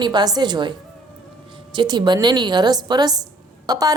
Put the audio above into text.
પાસે જ હોય, જેથી બંનેની અરસપરસ અપાર.